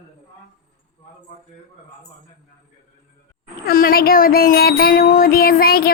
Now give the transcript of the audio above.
നമ്മുടെ ഗൗതം ചേട്ടന് പുതിയ സൈക്കിൾ.